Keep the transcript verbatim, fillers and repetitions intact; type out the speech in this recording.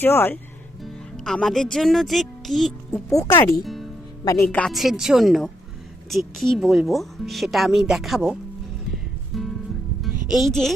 জল আমাদের জন্য যে কি উপকারী, মানে গাছের জন্য যে কি বলবো সেটা আমি দেখাবো। এই যে।